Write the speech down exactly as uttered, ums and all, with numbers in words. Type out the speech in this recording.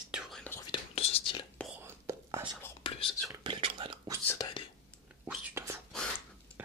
Si tu voudrais une autre vidéo de ce style pour en savoir plus sur le bullet journal, ou si ça t'a aidé, ou si tu t'en fous.